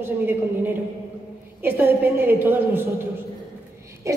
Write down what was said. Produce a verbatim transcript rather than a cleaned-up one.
No se mide con dinero. Esto depende de todos nosotros.